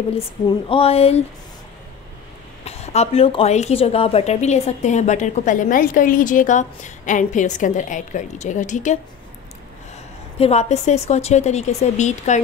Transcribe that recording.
Spoon oil. आप लोग oil की जगह बटर भी ले सकते हैं। बटर को पहले मेल्ट कर लीजिएगा एंड फिर उसके अंदर ऐड कर लीजिएगा, ठीक है। फिर वापस से इसको अच्छे तरीके से बीट कर।